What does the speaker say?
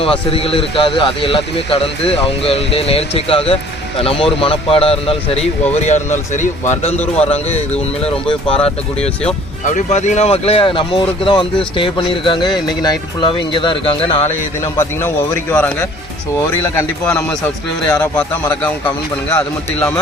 வசதிகள் இருக்காது. அது எல்லாத்தையுமே கடந்து அவங்களுடைய நேர்ச்சைக்காக நம்ம ஒரு மணப்பாடாக இருந்தாலும் சரி, ஒவ்வொரியாக இருந்தாலும் சரி, வருடந்தோறும் வர்றாங்க. இது உண்மையிலே ரொம்பவே பாராட்டக்கூடிய விஷயம். அப்படி பார்த்தீங்கன்னா மக்களே, நம்ம ஊருக்கு தான் வந்து ஸ்டே பண்ணியிருக்காங்க. இன்றைக்கி நைட்டு ஃபுல்லாகவே இங்கே தான் இருக்காங்க. நாளைய தினம் பார்த்தீங்கன்னா ஒவ்வொரிக்கு வராங்க. ஸோ ஒவ்வொரியில் கண்டிப்பாக நம்ம சப்ஸ்கிரைபர் யாராவது பார்த்தா மறக்காமல் கமெண்ட் பண்ணுங்கள். அது மட்டும் இல்லாமல்.